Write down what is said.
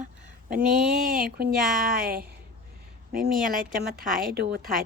วันนี้คุณยาย ไม่มีอะไรจะมาถ่ายให้ดูถ่าย